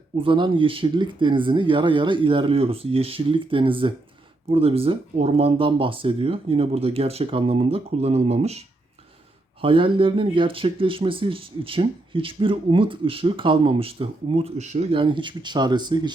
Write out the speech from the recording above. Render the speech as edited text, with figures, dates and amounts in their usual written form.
Uzanan yeşillik denizini yara yara ilerliyoruz. Yeşillik denizi. Burada bize ormandan bahsediyor. Yine burada gerçek anlamında kullanılmamış. Hayallerinin gerçekleşmesi için hiçbir umut ışığı kalmamıştı. Umut ışığı yani hiçbir çaresi,